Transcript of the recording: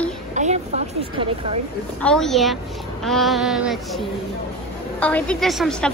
I have Foxy's credit card. Oh, yeah. Let's see. Oh, I think there's some stuff.